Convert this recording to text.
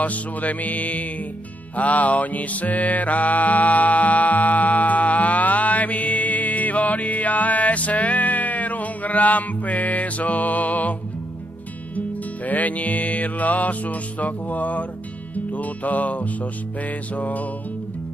Su de mi a ogni sera e mi volia essere un gran peso, tenerlo su sto cuor tutto sospeso.